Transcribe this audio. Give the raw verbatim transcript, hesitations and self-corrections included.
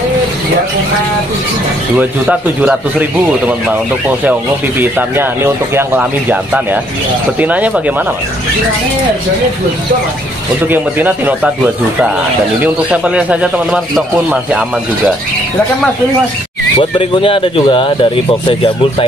dua juta tujuh ratus ribu teman-teman untuk pose Hongkong pipi hitamnya. Ini untuk yang kelamin jantan ya. Betinanya bagaimana, Mas? Betinanya harganya dua juta, Mas. Untuk yang betina tinota dua juta. Dan ini untuk sampelnya saja teman-teman, stok pun masih aman juga. Silakan Mas, pilih Mas. Buat berikutnya ada juga dari boxnya jambul.